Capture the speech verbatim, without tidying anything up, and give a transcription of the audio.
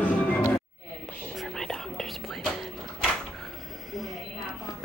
Waiting for my doctor's appointment.